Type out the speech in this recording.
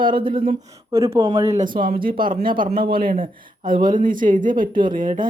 വേറെ ഇതിലൊന്നും ഒരു പോംവഴിയില്ല. സ്വാമിജി പറഞ്ഞ പോലെയാണ്, അതുപോലെ നീ ചെയ്തേ പറ്റൂ അറിയാം. എടാ.